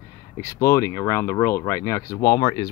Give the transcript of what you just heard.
Exploding around the world right now because Walmart is